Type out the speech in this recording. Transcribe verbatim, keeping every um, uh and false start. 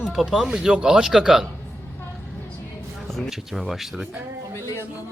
Papağan mı? Yok, ağaç kakan. Çekime başladık.